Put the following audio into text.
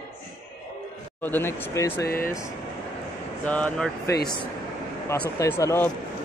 So the next place is the North Face. Pasok tayo sa loob.